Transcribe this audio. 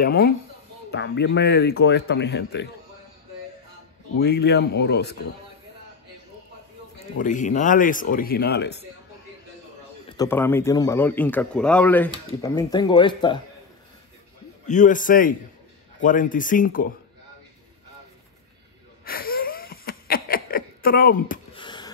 Bayamón también me dedicó esta, mi gente. William Orozco. Originales, originales. Esto para mí tiene un valor incalculable. Y también tengo esta. USA 45. Trump.